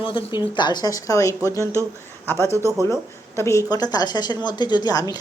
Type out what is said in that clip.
মতন পিনুর তালশাঁস খাওয়া এই পর্যন্ত আপাতত হলো। তবে এই কটা তালশাঁসের মধ্যে যদি আমি।